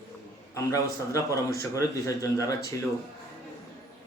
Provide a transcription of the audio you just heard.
আমরা ওস্তাদরা পরামর্শ করে দুই চারজন যারা ছিল।